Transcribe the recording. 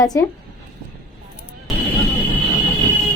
আছে।